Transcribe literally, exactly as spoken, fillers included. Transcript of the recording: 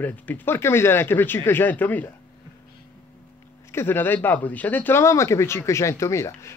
Brad Pitt, porca miseria, anche per cinquecentomila. Che torna dai babbo, dice, ha detto la mamma anche per cinquecentomila.